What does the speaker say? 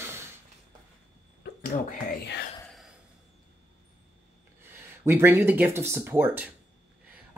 Okay. We bring you the gift of support.